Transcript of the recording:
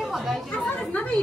も大丈夫です。